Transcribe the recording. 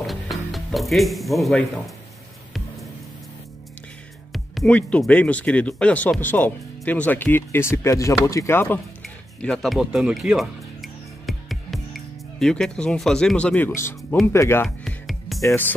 Tá ok? Vamos lá então. Muito bem, meus queridos. Olha só, pessoal. Temos aqui esse pé de jaboticaba. Já tá botando aqui, ó. E o que é que nós vamos fazer, meus amigos? Vamos pegar essa.